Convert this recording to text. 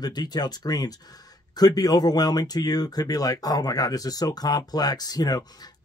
The detailed screens could be overwhelming to you, could be like, oh my God, this is so complex, you know.